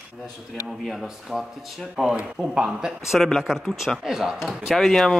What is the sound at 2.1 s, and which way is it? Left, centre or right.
Speech, centre.